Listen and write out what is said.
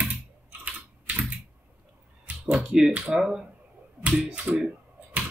Então aqui é A, B, C.